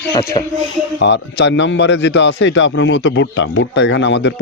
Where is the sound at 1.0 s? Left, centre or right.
Left.